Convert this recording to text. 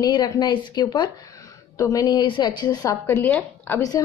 नहीं रखना है इसके ऊपर। तो मैंने इसे अच्छे से साफ कर लिया है। अब इसे।